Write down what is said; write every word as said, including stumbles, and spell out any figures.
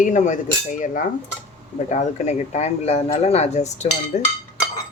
நம்ம இதுக்கு செய்யலாம். பட் அதுக்கு எனக்கு டைம் இல்லாதனால நான் ஜஸ்ட்டு வந்து.